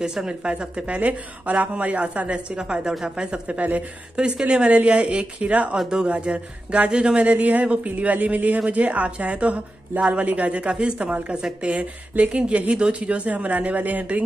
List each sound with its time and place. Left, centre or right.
0.0 s speech: centre
2.9 s speech: centre
3.3 s speech: right
5.8 s speech: centre
7.2 s speech: right